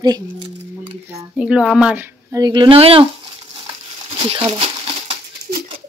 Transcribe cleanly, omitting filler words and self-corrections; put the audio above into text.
এগুলো আমার, আর এগুলো নাও, নাও কি খাবো।